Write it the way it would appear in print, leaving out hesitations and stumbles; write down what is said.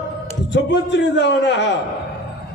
सुपुत्र जावन आहा.